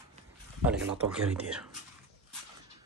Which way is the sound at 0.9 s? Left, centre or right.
Centre.